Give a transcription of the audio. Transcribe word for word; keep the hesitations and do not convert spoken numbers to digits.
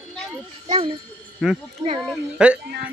लाउनु। हुँ? ए।